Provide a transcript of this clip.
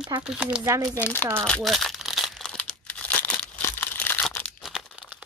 Pack, which is a Zamazenta artwork.